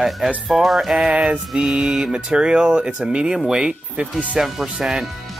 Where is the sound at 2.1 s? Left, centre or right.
Right.